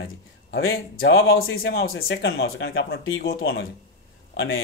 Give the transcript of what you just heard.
હવે જવાબ આવશે એ શેમાં આવશે? સેકન્ડમાં આવશે, કારણ કે આપણો ટી ગોતવાનો છે. અને